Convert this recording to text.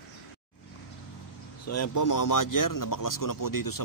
So ayan po mga madjer, nabaklas ko na po dito sa